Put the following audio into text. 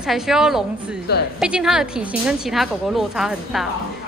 才需要笼子。对，毕竟它的体型跟其他狗狗落差很大。